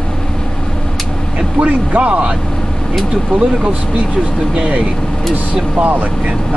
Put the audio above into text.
And putting God into political speeches today is symbolic and